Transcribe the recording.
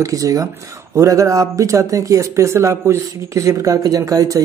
कीजिएगा। और अगर आप भी चाहते हैं कि स्पेशल आपको जैसे कि किसी प्रकार की जानकारी चाहिए।